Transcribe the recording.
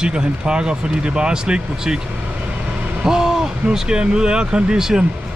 Og hente pakker, fordi det er bare slikbutik. Åh, nu skal jeg nyde aircondition.